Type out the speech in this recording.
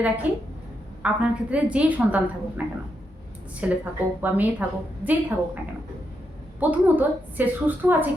রাখি, আপনার ক্ষেত্রে যেই সন্তান থাকুক না কেন, ছেলে থাকুক বা মেয়ে থাকুক, যেই থাকুক না কেন, প্রথমত সে সুস্থ আছে।